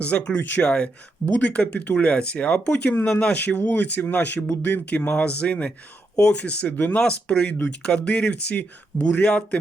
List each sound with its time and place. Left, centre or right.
0.0 s speech: centre
0.3 s speech: left
0.6 s speech: centre
6.7 s speech: left
7.0 s speech: centre